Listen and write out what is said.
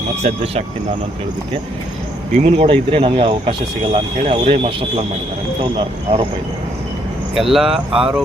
ಮತ್ತೆ ಅಧ್ಯಕ್ಷ ಆಗ್ತೀನಿ ನಾನು ಅಂತ ಹೇಳೋದಕ್ಕೆ, ಭೀಮನಗೌಡ ಇದ್ದರೆ ನನಗೆ ಅವಕಾಶ ಸಿಗಲ್ಲ ಅಂತ ಹೇಳಿ ಅವರೇ ಮಾಸ್ಟರ್ ಪ್ಲಾನ್ ಮಾಡಿದ್ದಾರೆ ಅಂತ ಒಂದು ಆರೋಪ ಇದೆ. ಎಲ್ಲ ಆರೋಪ.